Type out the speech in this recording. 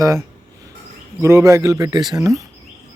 Grow బ్యాగులు పెట్టేశాను.